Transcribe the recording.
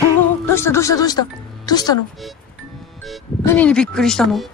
おお、どうしたどうしたどうしたどうしたの？何にびっくりしたの？